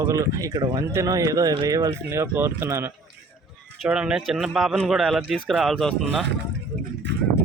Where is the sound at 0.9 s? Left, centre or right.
Right.